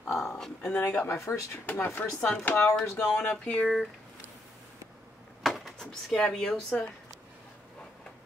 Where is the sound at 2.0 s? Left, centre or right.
Left.